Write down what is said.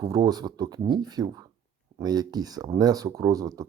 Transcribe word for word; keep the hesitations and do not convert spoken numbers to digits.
В розвиток міфів, не якийсь, а внесок в розвиток.